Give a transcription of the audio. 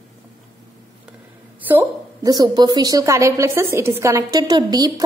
So the superficial cardiac plexus, it is connected to deep